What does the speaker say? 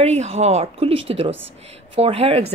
Hard، كلش تدرس، for her.